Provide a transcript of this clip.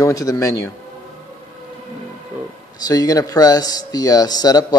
Go into the menu. So you're going to press the setup button.